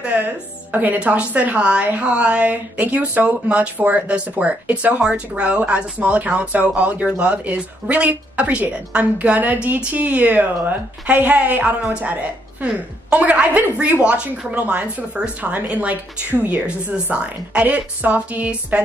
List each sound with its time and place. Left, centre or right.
0.1 s speech: right
5.0 s speech: centre